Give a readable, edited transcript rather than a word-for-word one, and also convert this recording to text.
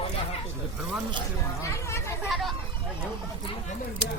ભરવાનું જ છે.